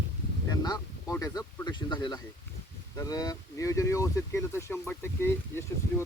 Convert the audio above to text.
त्यांना पावट्याचं प्रोटेक्शन झालेलं आहे. तर नियोजन व्यवस्थित केलं तर 100% यशस्वी.